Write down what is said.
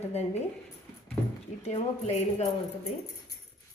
ఉంటుందండి. ఇటేమో ప్లెయిన్గా ఉంటుంది.